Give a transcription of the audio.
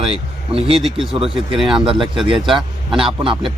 आहे. म्हणून हे देखील सर्व शेतकऱ्यांनी अंदाज लक्षात घ्यायचा आणि आपण आपल्या.